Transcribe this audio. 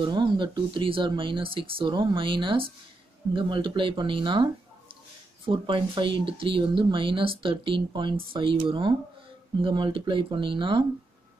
வரும். இங்கே 2 3 are -6 வரும். மைனஸ் இங்கே மல்டிப்ளை பண்ணிங்கன்னா 4.5 இன்ட்டு 3 வந்து -13.5 வரும். இங்கே மல்டிப்ளை பண்ணிங்கன்னா.